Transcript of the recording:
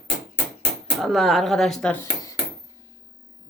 Allah arkadaşlar.